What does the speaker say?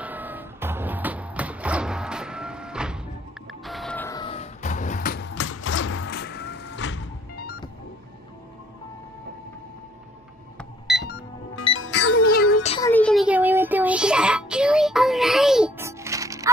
Oh man, we're totally gonna get away with it. Shut up, Julie. Alright.